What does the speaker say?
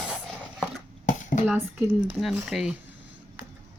Glass skin. ನನ್ನ ಕೈ.